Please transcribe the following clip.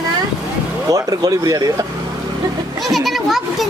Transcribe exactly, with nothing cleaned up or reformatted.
Quarter கோழி பிரியாணி. நீங்க தானே.